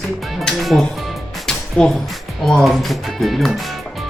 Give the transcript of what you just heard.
Oh. Oh. Ama ağzım çok kokuyor, biliyor musun?